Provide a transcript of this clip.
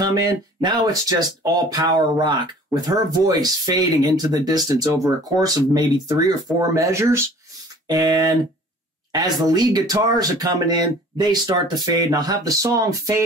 Come in. Now it's just all power rock with her voice fading into the distance over a course of maybe 3 or 4 measures. And as the lead guitars are coming in, they start to fade, and I'll have the song fade.